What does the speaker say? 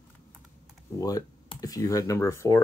What if you had number 4